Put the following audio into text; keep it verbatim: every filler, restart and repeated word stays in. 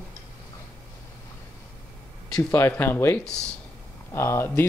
Two five pound weights. Uh, these